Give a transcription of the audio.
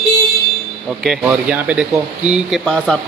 Okay, और यहाँ पे देखो की के पास आपको।